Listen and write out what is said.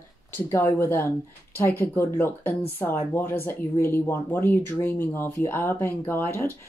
To go within, take a good look inside. What is it you really want? What are you dreaming of? You are being guided.